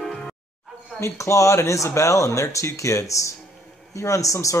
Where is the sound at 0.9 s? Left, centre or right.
Left.